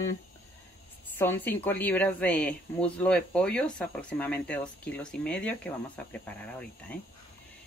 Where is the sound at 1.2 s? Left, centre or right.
Centre.